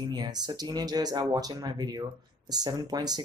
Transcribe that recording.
Years. So teenagers are watching my video for 7.6